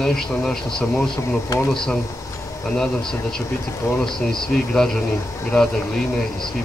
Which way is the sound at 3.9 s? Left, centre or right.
Centre.